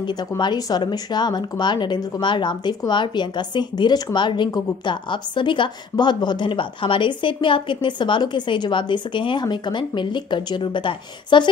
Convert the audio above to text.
संगीता कुमारी, सौरभ मिश्रा, अमन कुमार, नरेंद्र कुमार, रामदेव कुमार, प्रियंका सिंह, धीरज कुमार, रिंकू गुप्ता, आप सभी का बहुत बहुत धन्यवाद। हमारे इस सेट में आप कितने सवालों के सही जवाब दे सके हैं, हमें कमेंट में लिखकर जरूर बताएं। सबसे।